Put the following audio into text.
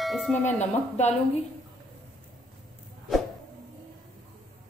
इसमें मैं नमक डालूंगी।